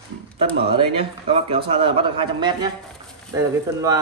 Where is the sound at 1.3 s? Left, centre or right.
Centre.